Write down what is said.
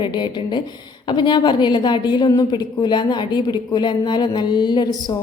Ready ആയിട്ടുണ്ട്. അപ്പോൾ ഞാൻ പറഞ്ഞില്ലേ, ഇത് അടിയിലൊന്നും പിടിക്കൂല എന്ന്, അടി പിടിക്കൂല, എന്നാലും നല്ലൊരു.